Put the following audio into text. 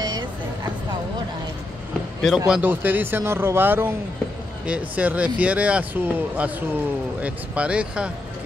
Hasta ahora. Pero cuando usted dice nos robaron, ¿se refiere a su expareja?